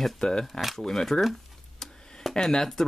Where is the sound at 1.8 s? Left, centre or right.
Centre.